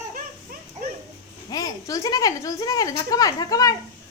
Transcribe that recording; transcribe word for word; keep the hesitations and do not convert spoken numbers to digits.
হ্যাঁ, চলছে না কেন? চলছে না কেন? ধাক্কা মার, ধাক্কা মার।